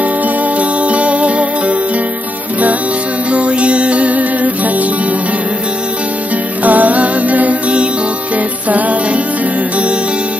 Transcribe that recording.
夏の夕立の雨にも消されず。